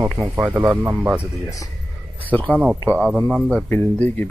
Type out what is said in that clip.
Otunun faydalarından bahsedeceğiz. Isırgan otu adından da bilindiği gibi.